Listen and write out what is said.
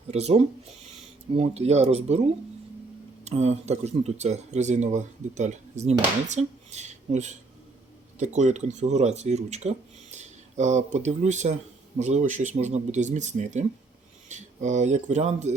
Разом. От, я розберу. Також, ну, тут ця резинова деталь знімається. Ось такої от конфігурації ручка. Подивлюся, можливо, щось можна буде зміцнити. Як варіант,